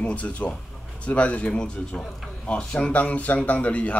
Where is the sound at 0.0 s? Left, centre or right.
Left.